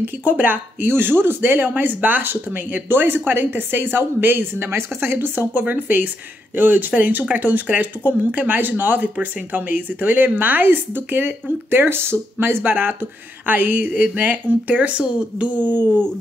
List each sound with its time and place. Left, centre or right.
0.0 s speech: right
15.7 s speech: right